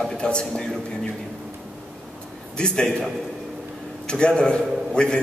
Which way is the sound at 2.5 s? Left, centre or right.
Centre.